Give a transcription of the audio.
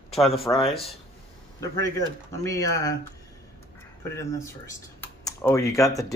Try the fries. They're pretty good. Let me put it in this first. Oh, you got the